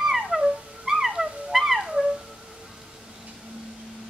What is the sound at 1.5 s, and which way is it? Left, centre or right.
Music, centre.